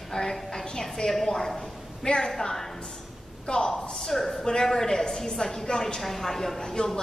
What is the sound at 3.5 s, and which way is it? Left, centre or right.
Speech, left.